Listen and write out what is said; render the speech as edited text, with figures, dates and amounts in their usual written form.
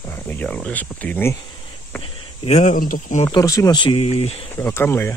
Nah, ini jalurnya seperti ini. Ya, untuk motor sih masih welcome lah ya.